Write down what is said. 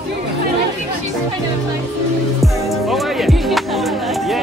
Oh, are you? Yeah.